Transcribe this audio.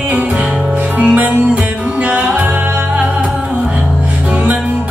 มันเหน็บหนาว มัน